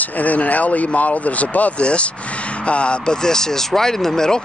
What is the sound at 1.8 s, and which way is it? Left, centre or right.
Speech, left.